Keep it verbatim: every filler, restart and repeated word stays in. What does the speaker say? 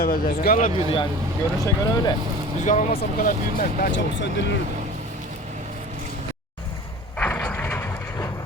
Rüzgarla büyüdü yani. Görünüşe göre öyle. Rüzgar olmasa bu kadar büyümez. Daha çabuk söndürülürdü.